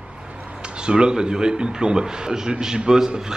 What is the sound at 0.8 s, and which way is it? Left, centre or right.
A man's voice, right.